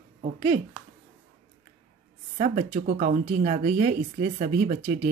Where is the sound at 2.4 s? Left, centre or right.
Right.